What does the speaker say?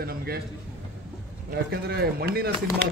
ನಮಗೆ. ಯಾಕೆಂದರೆ ಮಣ್ಣಿನ ಸಿನಿಮಾ.